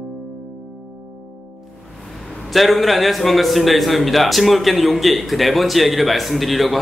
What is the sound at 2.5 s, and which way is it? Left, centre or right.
A man's voice, centre.